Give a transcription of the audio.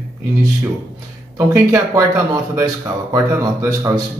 iniciou. Então quem que é a quarta nota da escala? A quarta nota da escala é esse.